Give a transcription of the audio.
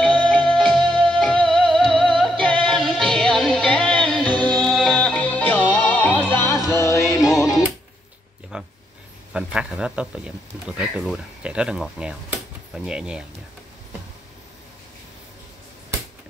Dạ vâng, phần phát là rất tốt, tôi giảm tôi tới tôi lui nè, chạy rất là ngọt ngào và nhẹ nhàng nha.